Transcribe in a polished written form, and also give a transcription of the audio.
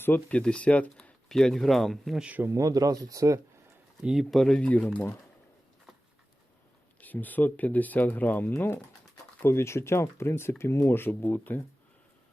755 грам. Ну що, ми одразу це і перевіримо. 750 грам. Ну, по відчуттям, в принципі, може бути.